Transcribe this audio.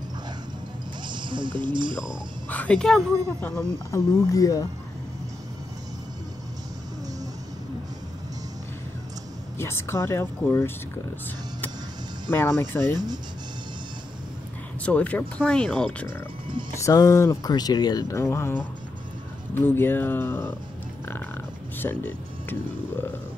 I'm gonna use it all. I can't believe I found a Lugia. Yes, caught it, of course, because, man, I'm excited. So if you're playing Ultra Sun, of course you're gonna get to know how Lugia, send it to.